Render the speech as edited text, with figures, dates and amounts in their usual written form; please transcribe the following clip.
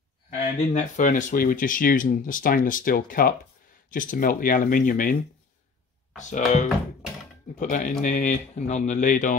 And in that furnace we were just using the stainless steel cup just to melt the aluminium in. So put that in there and on the lid.